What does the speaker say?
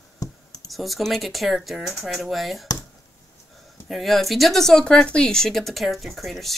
So let's go make a character right away. There we go. If you did this all correctly, you should get the character creator.